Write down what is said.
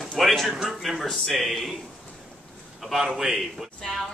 What did your group members say about a wave? Sound.